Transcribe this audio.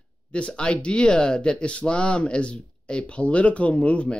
This idea that Islam as a political movement.